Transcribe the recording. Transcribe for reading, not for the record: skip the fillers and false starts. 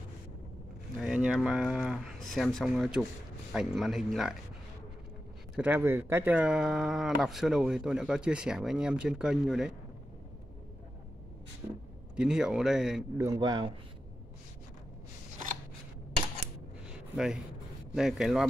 Đây, anh em xem xong chụp ảnh màn hình lại. Thực ra về cách đọc sơ đồ thì tôi đã có chia sẻ với anh em trên kênh rồi đấy. Tín hiệu ở đây, đường vào. Đây, đây cái loa.